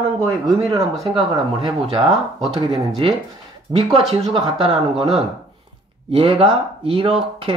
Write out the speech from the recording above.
거의 의미를 한번 생각을 한번 해보자. 어떻게 되는지. 밑과 진수가 같다라는 거는 얘가 이렇게.